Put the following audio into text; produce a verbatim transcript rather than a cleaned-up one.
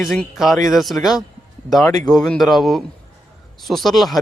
కార్యదర్శులుగా దాడి గోవిందరావు, సుసర్ల హరి.